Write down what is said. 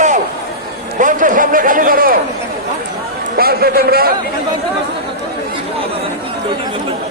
মঞ্চের সামনে খালি করো, পারছো তোমরা।